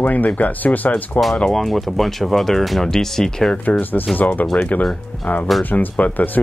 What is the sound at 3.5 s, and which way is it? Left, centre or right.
Speech, left.